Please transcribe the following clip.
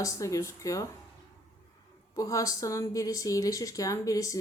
Hasta gözüküyor. Bu hastanın birisi iyileşirken birisinin